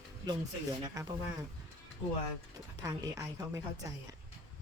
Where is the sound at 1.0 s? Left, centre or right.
Centre.